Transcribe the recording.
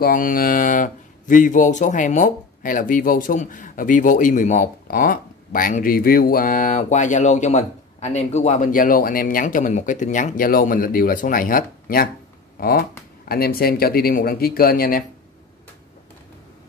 Con Vivo số 21 hay là Vivo Y11 đó, bạn review qua Zalo cho mình. Anh em cứ qua bên Zalo anh em nhắn cho mình một cái tin nhắn, Zalo mình là đều là số này hết nha. Đó, anh em xem cho TD một đăng ký kênh nha anh em.